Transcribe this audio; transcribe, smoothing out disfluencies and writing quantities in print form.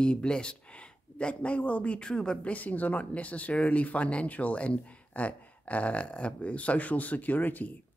Blessed. That may well be true, but blessings are not necessarily financial and social security.